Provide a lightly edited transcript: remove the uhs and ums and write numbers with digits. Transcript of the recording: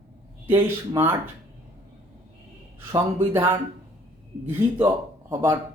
23 March সংবিধান গৃহীত হবার।